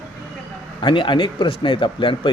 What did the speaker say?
आणि अनेक प्रश्न आहेत आपल्या आणि.